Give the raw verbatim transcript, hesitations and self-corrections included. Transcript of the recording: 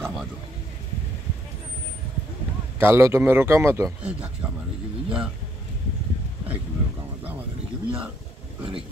Μεροκάματο. Καλό το μεροκάματο. Ε, εντάξει, άμα έχει δουλειά, έχει μεροκάματο. Άμα δεν έχει δουλειά, δεν έχει.